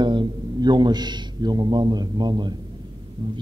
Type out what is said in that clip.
Jongens, jonge mannen, mannen.